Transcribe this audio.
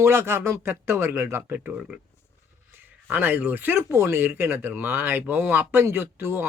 மூல காரணம் பெற்றவர்கள் தான், பெற்றோர்கள். ஆனால் இதில் ஒரு சிறப்பு ஒன்று இருக்குது, என்ன தெரியுமா? இப்போ உன் அப்பன் சொத்து, உன்